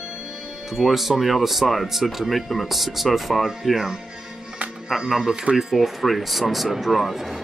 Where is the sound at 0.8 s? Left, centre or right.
Centre.